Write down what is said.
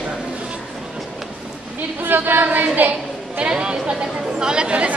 Círculo grande. Espérate, que les falta.